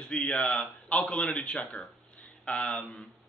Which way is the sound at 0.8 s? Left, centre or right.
Left.